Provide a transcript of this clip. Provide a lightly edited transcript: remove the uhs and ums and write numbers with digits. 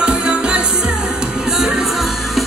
เรายังได้ชิดได้ไม่ทัน